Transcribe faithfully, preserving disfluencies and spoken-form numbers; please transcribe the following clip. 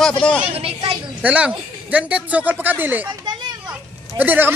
Patawa. Dali lang. Diyan ket sukol pa ka dili. Dili.